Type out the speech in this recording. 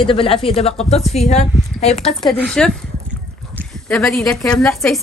دابا العافية دابا قبطت فيها، هي بقات كتنشف دابا ليلة كاملة حتى.